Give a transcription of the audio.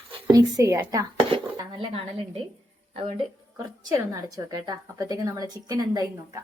Mix ചെയ്യാം കേട്ടാ. നല്ല കണലുണ്ട്, അതുകൊണ്ട് കുറച്ച് നേരം ഒന്ന് അടച്ചു വെക്കാം കേട്ടാ. അപ്പോഴത്തേക്ക് നമ്മളെ ചിക്കൻ എന്തായി നോക്കാം.